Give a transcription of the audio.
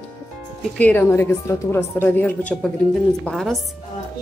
Į kairę nuo registratūros yra viešbučio pagrindinis baras.